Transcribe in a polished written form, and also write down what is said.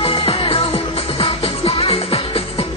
Life is plastic.